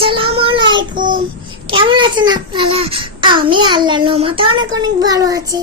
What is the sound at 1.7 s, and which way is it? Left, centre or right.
A child's voice, centre.